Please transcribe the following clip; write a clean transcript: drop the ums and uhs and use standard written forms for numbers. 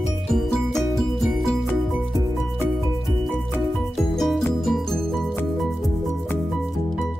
(no speech)